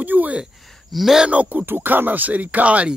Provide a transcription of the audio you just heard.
Ujue neno kutukana serikali.